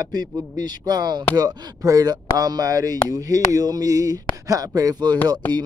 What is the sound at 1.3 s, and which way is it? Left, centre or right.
Speech, right.